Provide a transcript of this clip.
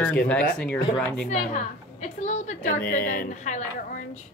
Vex and your grinding metal. Sneha. It's a little bit darker than highlighter orange.